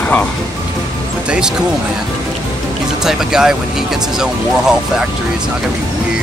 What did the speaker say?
Oh. But Dave's cool, man. He's the type of guy when he gets his own Warhol factory, it's not gonna be weird.